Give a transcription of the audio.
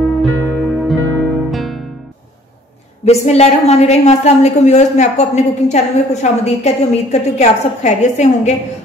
बिस्मिल्लाहिर्रहमानिर्रहीम। अस्सलाम वालेकुम व्यूअर्स, मैं आपको अपने कुकिंग चैनल में खुशामदीद कहती हूँ। उम्मीद करती हूँ कि आप सब खैरियत से होंगे।